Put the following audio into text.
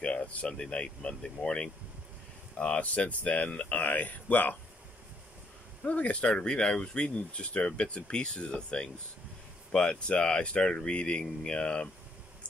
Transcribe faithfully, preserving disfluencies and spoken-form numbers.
uh, Sunday night, Monday morning. Uh, since then, I, well, I don't think I started reading. I was reading just uh, bits and pieces of things, but uh, I started reading um,